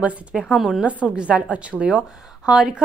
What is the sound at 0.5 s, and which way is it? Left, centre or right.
Speech, centre.